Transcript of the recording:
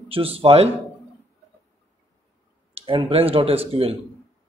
Choose file and branch.sql.